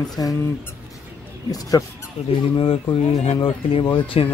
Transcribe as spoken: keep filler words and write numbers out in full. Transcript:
And stuff. तो दिल्ली में अगर कोई हैंग आउट के लिए बहुत अच्छी।